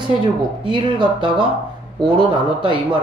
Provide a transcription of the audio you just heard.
세제곱 1을 갖다가 5로 나눴다 이 말.